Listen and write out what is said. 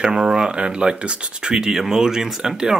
Camera and like this 3D emojis, and they are